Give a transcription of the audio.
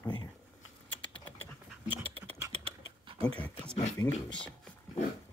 Right here. Okay, that's my fingers.